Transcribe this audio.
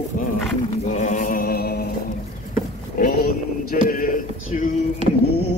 가는가? 언제쯤.